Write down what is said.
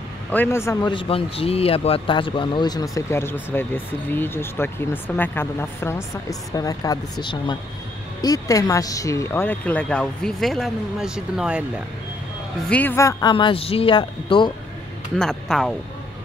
Oi, meus amores, bom dia, boa tarde, boa noite. Não sei que horas você vai ver esse vídeo. Eu estou aqui no supermercado na França. Esse supermercado se chama Intermarché. Olha que legal. Viver lá no Magia do Noël. Viva a magia do Natal.